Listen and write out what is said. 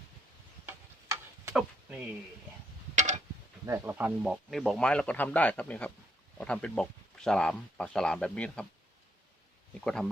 อ๊บนี่ แรกละพันบอกนี่บอกไม้เราก็ทำได้ครับนี่ครับ เราทำเป็นบอกฉลามปากฉลามแบบนี้นะครับ นี่ก็ทำ